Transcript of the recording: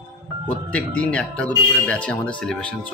প্রত্যেক দিন একটা দুটো করে ব্যাচে আমাদের সেলিব্রেশন।